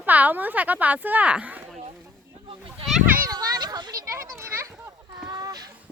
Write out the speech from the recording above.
เป๋ามือใส่กระเป๋าเสื้อ แม่คะเดี๋ยวหนูวางที่ของพี่ลินด้วยให้ตรงนี้นะ